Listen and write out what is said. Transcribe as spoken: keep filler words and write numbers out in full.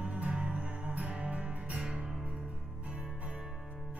(no speech)